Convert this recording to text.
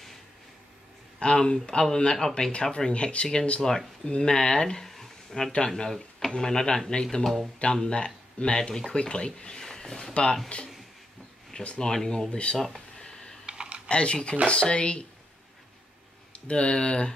Other than that, I've been covering hexagons like mad. I don't know, I mean, I don't need them all done that madly quickly, but just lining all this up. As you can see, the